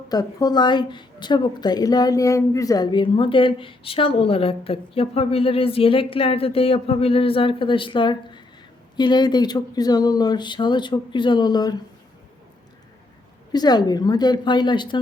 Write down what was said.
Da kolay, çabuk da ilerleyen güzel bir model. Şal olarak da yapabiliriz. Yeleklerde de yapabiliriz arkadaşlar. Yeleği de çok güzel olur. Şalı çok güzel olur. Güzel bir model paylaştım.